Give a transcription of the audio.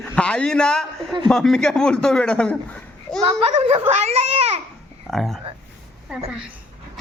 आई ना, मम्मी काय बोलतो बेटा? बाप्पा, तुमचं पडलंय. आया. बाबा.